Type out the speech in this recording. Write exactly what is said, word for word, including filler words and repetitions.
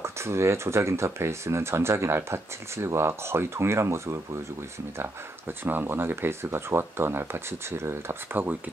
마크 투의 조작 인터페이스는 전작인 알파 칠십칠과 거의 동일한 모습을 보여주고 있습니다. 그렇지만 워낙에 베이스가 좋았던 알파 칠십칠을 답습하고 있기